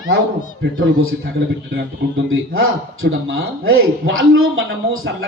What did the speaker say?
అవును. పెట్రోల్ పోసి తగలబెట్టినట్టు అంటుకుంటుంది. చూడమ్మా, వాళ్ళు మనము.